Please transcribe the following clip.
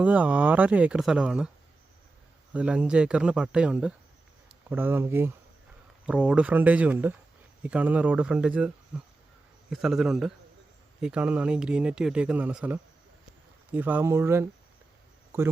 അത് 6.5 ഏക്കർ സ്ഥലമാണ്. അതിൽ 5 ഏക്കറിന് പട്ടയമുണ്ട്. കൂടാതെ നമുക്ക് ഈ റോഡ് ഫ്രണ്ടേജും ഉണ്ട്. ഈ കാണുന്ന റോഡ് ഫ്രണ്ടേജ് ഈ സ്ഥലത്തിലുണ്ട്. ഈ കാണുന്നതാണ് ഈ ഗ്രീൻ നെറ്റ് കെട്ടിയേക്കുന്നതാണ് സ്ഥലം. ഈ ഭാഗം മുഴുവൻ.